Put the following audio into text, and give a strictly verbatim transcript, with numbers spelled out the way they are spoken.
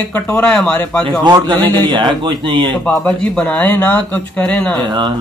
एक कटोरा है हमारे पास जो एक्सपोर्ट करने के लिए है कुछ नहीं है। तो बाबा जी बनाए ना, कुछ करे ना।